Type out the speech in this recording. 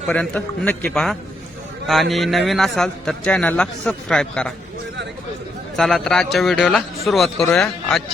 पर्यंत नक्की पहा आणि नवीन असाल तर चॅनलला सबस्क्राईब करा. चला तर आजच्या व्हिडिओला सुरुवात करूया. आजची.